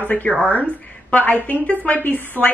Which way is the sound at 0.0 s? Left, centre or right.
Left.